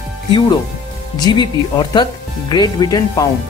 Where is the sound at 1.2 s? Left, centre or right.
Centre.